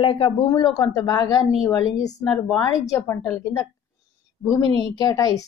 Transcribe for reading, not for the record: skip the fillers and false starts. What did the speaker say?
యొక్క భూమిలో కొంత భాగాన్ని వాళ్ళు ఏం చేస్తున్నారు, వాణిజ్య పంటల కింద భూమిని కేటాయిస్తున్నారు.